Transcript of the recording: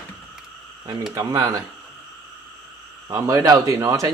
Đây, mình cắm vào này. Đó, mới đầu thì nó sẽ.